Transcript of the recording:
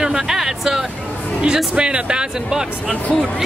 On an ad, so you just spend $1,000 on food.